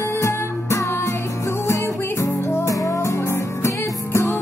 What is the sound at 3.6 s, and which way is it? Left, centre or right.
Music, left.